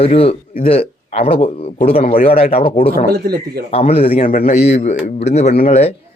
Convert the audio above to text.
ഒരു ഇത് അവിടെ കൊടുക്കണം, വഴിപാടായിട്ട് അവിടെ കൊടുക്കണം, അമ്പലത്തിലെത്തിക്കണം. അമ്പലത്തിലെത്തിക്കണം. ഈ ഇവിടുന്ന് പെണ്ണുങ്ങളെ.